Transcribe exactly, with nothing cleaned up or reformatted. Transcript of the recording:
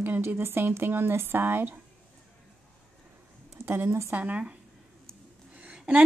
I'm gonna do the same thing on this side. Put that in the center. And I